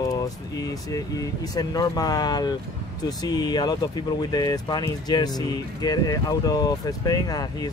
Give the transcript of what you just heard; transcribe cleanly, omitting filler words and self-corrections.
It's normal to see a lot of people with the Spanish jersey get out of Spain, and he is.